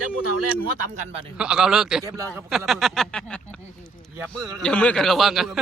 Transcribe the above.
จังผู้เฒ่าแล่นหัวตำกันบัดนี้ เอาเลิกเตะ เก็บแล้วครับ กันละ เหยียบมือกัน เหยียบมือกันก็ว่ากัน